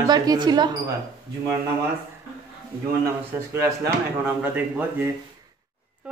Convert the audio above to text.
কি ছিল? জুমার নামাজ শেষ করে আসলাম। এখন আমরা দেখব যে।